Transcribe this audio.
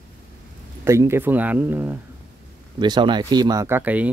Tính cái phương án về sau này khi mà các cái.